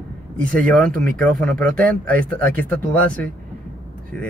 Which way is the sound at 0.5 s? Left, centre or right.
Centre.